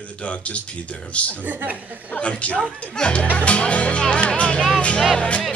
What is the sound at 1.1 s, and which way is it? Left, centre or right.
Speech, left.